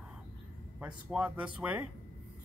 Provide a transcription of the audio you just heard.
If I squat this way,